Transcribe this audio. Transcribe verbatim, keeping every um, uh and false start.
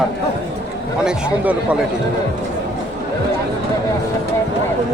অনেক সুন্দর কোয়ালিটি।